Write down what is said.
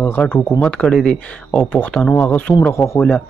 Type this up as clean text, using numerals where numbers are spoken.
غټ حکومت کړی دی او پښتنو هغه څومره خوښوله.